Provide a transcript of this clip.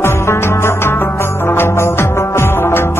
(no speech)